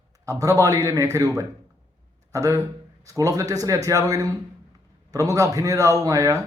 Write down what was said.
അഭ്രപാളിയിലെ മേഘരൂപൻ. അത് school of ലെറ്റേഴ്സിലെ അധ്യാപകനും പ്രമുഖ അഭിനേതാവുമായ